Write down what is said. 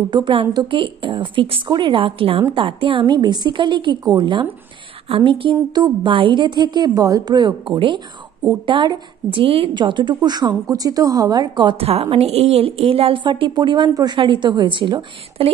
দুটো প্রান্তকে ফিক্স করে রাখলাম, তাতে আমি বেসিক্যালি কি করলাম, আমি কিন্তু বাইরে থেকে বল প্রয়োগ করে ওটার যে যতটুকু সংকুচিত হওয়ার কথা, মানে এই এল আলফাটি পরিমাণ প্রসারিত হয়েছিল, তাহলে।